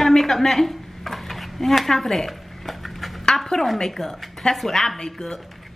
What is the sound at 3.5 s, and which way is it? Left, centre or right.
Speech, centre.